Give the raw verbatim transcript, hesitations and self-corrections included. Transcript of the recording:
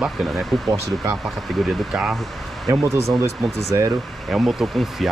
Bacana, né? Pro porte do carro, pra categoria do carro. É um motorzão dois ponto zero, é um motor confiável.